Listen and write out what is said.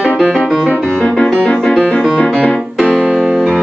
(no speech)